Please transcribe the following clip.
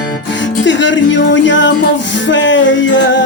Ти гарнюня, мов фея.